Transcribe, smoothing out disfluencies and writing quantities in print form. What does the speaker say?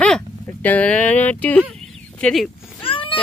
Did.